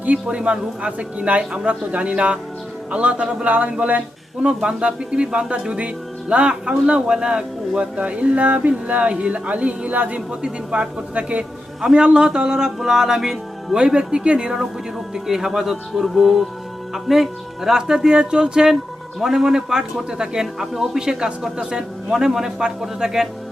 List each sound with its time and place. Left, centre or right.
0.0 s speech: right
11.8 s a man's voice: centre
13.7 s a man's voice: centre